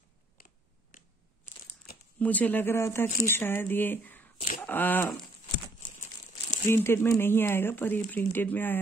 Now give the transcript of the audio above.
मुझे लग रहा था कि शायद ये प्रिंटेड में नहीं आएगा, पर ये प्रिंटेड में आया।